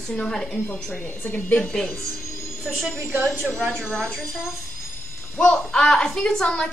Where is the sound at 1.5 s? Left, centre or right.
Centre.